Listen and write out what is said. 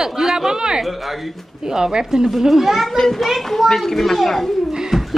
You got one more. Look, Aggie. You all wrapped in the balloon. That's a big one. Bitch, give me my star.